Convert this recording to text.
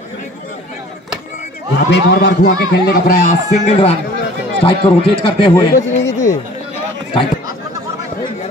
यहाँ पे एक और बार घुमा के खेलने का प्रयास, single run, strike को रोटेट करते हुए स्ट्राइक।